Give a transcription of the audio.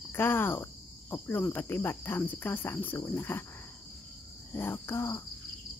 19 อบรมปฏิบัติธรรม 1930 นะคะ แล้วก็